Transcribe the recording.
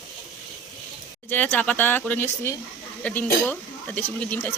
যে চা পাতা করে নিয়ে এসেছি, এটা ডিম দেবো, দেশি মুরগির ডিম, তাই।